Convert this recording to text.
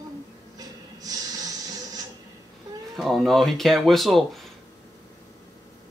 Oh no, he can't whistle.